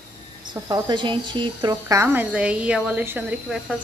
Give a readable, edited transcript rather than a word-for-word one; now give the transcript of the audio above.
Só falta a gente trocar, mas aí é o Alexandre que vai fazer.